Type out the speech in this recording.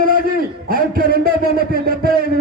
ఆ యొక్క రెండో బహుమతి 75.